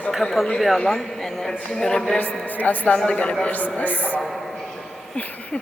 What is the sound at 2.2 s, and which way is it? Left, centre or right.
A woman's voice, left.